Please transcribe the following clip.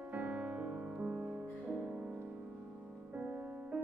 (no speech)